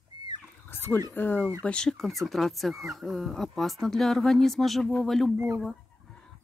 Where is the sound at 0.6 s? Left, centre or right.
Left.